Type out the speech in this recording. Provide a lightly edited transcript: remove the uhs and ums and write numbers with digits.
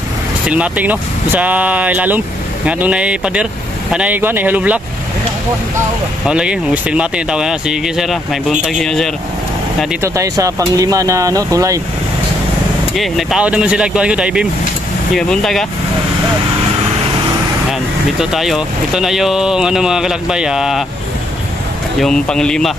Steel matting, no? Sa ilalom. Nga dunay pader. Anay kuan ay hollow block. Oh lagi, steel matting tawag na. Sige sir, ah. May buntag siya sir. Na dito tayo sa panglima na ano, tulay. Sige, nagtao naman sila kuan ko diving. Sige, buntag ah. Yan, dito tayo. Ito na yung ano mga kalakbay, yung panglima.